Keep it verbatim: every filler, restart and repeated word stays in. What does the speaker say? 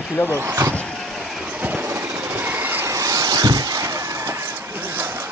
Là-bas.